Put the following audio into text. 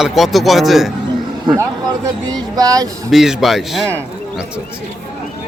আর কত কয়েছে? দাম করছে 20-22। 20-22। হ্যাঁ। আচ্ছা আচ্ছা।